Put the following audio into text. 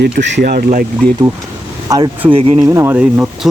একটু share like দিয়ে একটু আর একটু এগিয়ে নেবেন আমার এই নতুন।